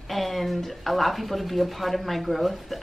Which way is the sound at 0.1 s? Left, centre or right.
Centre.